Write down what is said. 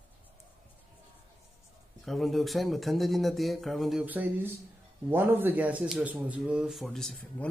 Carbon dioxide mathandadi nate. Carbon dioxide is one of the gases responsible for this effect. One.